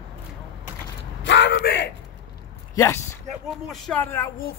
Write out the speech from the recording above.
Cameraman! Yes. Get one more shot of that wolf.